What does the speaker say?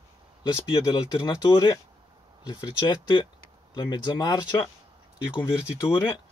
La spia dell'alternatore, le freccette, la mezza marcia, il convertitore.